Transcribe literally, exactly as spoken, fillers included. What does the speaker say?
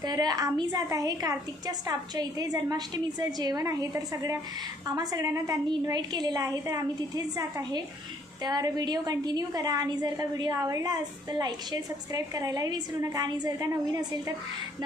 तर आम्ही जात आहे कार्तिकच्या स्टाफच्या इथे. जन्माष्टमीचं जेवण आहे, तर सगळ्या आम्हा सगळ्यांना त्यांनी इन्व्हाइट केलेलं आहे, तर आम्ही तिथेच जात आहे. तर व्हिडिओ कंटिन्यू करा आणि जर का व्हिडिओ आवडला असेल तर like, share, subscribe करायलाही विसरू नका आणि जर का नवीन असेल तर.